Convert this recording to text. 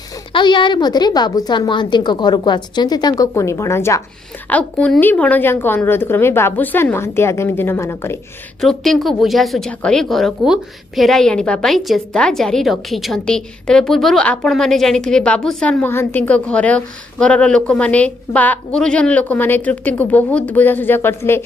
ଆଉ ୟାରି ମଧ୍ୟରେ ବାବୁସାନ ମହାନ୍ତିଙ୍କ ଘରକୁ ଆସିଛନ୍ତି ତାଙ୍କ କୁନି ଭଣଜା। ଆଉ କୁନି ଭଣଜାଙ୍କ ଅନୁରୋଧ କ୍ରମେ ବାବୁସାନ ମହାନ୍ତି ଆଗାମୀ ଦିନମାନଙ୍କରେ ତୃପ୍ତିଙ୍କୁ ବୁଝାସୁଝା କରି ଘରକୁ ଫେରାଇ ଆଣିବା ପାଇଁ ଚେଷ୍ଟା ଜାରି ରଖିଛନ୍ତି। ତେବେ ପୂର୍ବରୁ ଆପଣମାନେ ଜାଣିଥିବେ, ବାବୁସାନ ମହାନ୍ତିଙ୍କ ଘରର ଲୋକମାନେ ବା ଗୁରୁଜନ ଲୋକମାନେ ତୃପ୍ତିଙ୍କୁ ବହୁତ ବୁଝାସୁଝା କରିଥିଲେ।